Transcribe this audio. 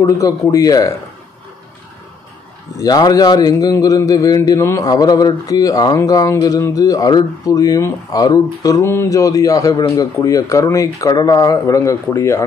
கொடுக்கக்கூடிய, யார் யார் எங்கெங்கிருந்து வேண்டினும் அவரவருக்கு ஆங்காங்கிருந்து அருட்புரியும் அருட்பெரும் ஜோதியாக விளங்கக்கூடிய, கருணை கடலாக விளங்கக்கூடிய.